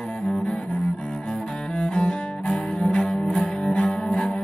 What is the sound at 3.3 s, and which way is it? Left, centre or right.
Music, left.